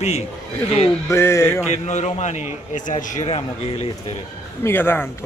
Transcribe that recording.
P. YouTube. Perché noi romani esageriamo che le lettere. Mica tanto.